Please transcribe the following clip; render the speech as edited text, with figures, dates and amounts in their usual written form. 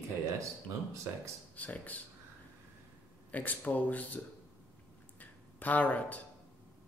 K-S, no? Sex. Sex. Exposed. Parrot.